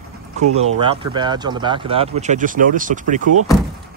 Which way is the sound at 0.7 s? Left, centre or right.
Centre.